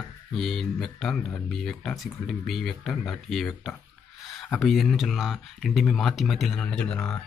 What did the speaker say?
A vector dot B vector equal to B vector dot A vector. அப்போ இது என்ன சொல்லலாம்? ரெண்டுமே மாற்றி மாற்றி எழுதணும். என்ன சொல்லலாம்?